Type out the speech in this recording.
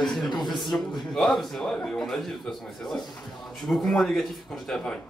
Des confessions. Ouais, mais c'est vrai, mais on me l'a dit de toute façon, et c'est vrai. Je suis beaucoup moins négatif que quand j'étais à Paris.